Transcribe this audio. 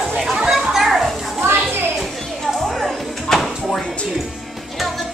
I'm 42.